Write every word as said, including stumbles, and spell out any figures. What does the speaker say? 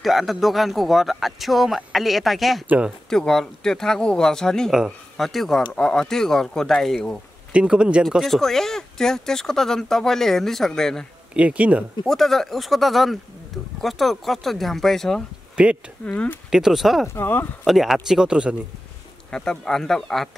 त्यो अन्त दोकानको घर छेउमा अलि यता क्या, त्यो घर, त्यो थाको घर छ नि, त्यो घर, त्यो घरको दाइ हो। तिनको पनि ज्यान कस्तो? त्यसको ए त्यो त्यसको त झन् तपाईँले हेर्नै सक्दैन। ए किन? ऊ त उसको त झन् कस्तो कस्तो झ्याम्पै छ। पेट त्यत्रो छ? अनि हात चाहिँ कत्रो छ नि? हात अन्त हात।